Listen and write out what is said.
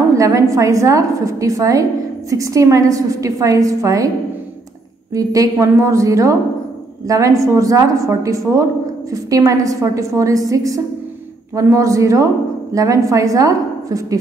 11 5s are 55, 60 minus 55 is 5. We take one more 0. 11 4s are 44, 50 minus 44 is 6. One more 0. 11 5s are 55.